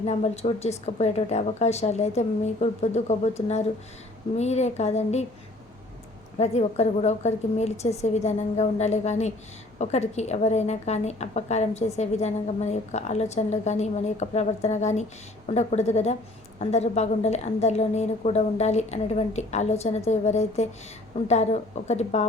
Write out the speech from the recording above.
పరిణామాలు చోటు చేసుకుపోయేటువంటి అవకాశాలు అయితే మీకు పొందుకోబోతున్నారు. మీరే కాదండి, ప్రతి ఒక్కరు కూడా ఒకరికి మేలు చేసే విధానంగా ఉండాలి. కానీ ఒకరికి ఎవరైనా కానీ అపకారం చేసే విధానంగా మన యొక్క ఆలోచనలు కానీ మన యొక్క ప్రవర్తన కానీ ఉండకూడదు కదా. అందరూ బాగుండాలి, అందరిలో నేను కూడా ఉండాలి అనేటువంటి ఆలోచనతో ఎవరైతే ఉంటారో ఒకరి.